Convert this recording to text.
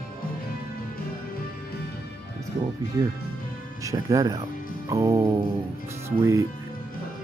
Let's go over here. Check that out. Oh, sweet.